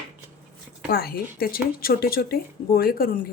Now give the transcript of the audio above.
आहे त्याचे छोटे छोटे गोळे करून घेऊ.